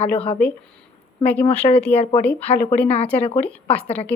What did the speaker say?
ভালো হবে। ম্যাগি মশলাটা দেওয়ার পরে ভালো করে নাড়াচাড়া করে পাস্তাটাকে।